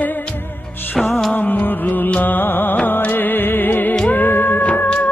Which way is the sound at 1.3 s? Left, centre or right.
Left.